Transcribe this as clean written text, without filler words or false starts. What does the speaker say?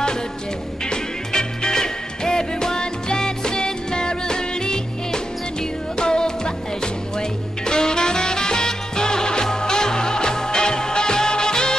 Holiday. Everyone dancing merrily in the new old-fashioned way.